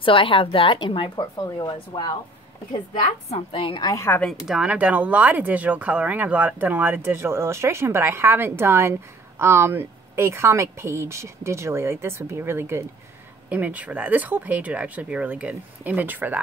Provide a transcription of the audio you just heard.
So I have that in my portfolio as well, because that's something I haven't done. I've done a lot of digital coloring. I've done a lot of digital illustration, but I haven't done a comic page digitally. Like, this would be a really good image for that. This whole page would actually be a really good image for that.